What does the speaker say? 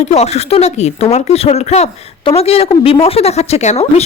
কি অসুস্থ নাকি? তোমার কি শরীর খারাপ? তোমাকে এরকম বিমর্ষ দেখাচ্ছে কেন? আমি